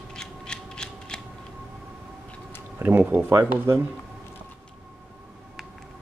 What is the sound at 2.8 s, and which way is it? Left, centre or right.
Speech, right.